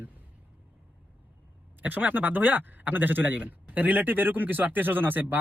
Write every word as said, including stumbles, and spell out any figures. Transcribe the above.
এক সময় আপনি বাধ্য হইয়া আপনার দেশে চলে যাবেন। রিলেটিভ এরকম কিছু আত্মীয় স্বজন আছে বা।